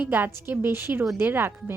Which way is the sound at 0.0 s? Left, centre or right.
Right.